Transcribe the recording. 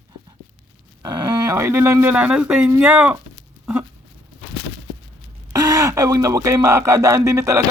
Ay, okay lang nila na sa inyo. Ay, wag na wag kayo makakadaan din talaga.